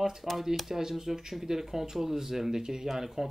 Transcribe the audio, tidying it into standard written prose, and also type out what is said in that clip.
Artık ID'ye ihtiyacımız yok çünkü direkt controller üzerindeki, yani.